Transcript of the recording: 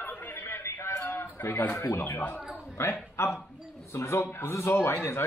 这应该是布农吧？哎啊，什么时候？不是说晚一点才会？